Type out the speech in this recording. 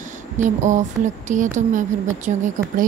जब ऑफ़ लगती है तो मैं फिर बच्चों के कपड़े।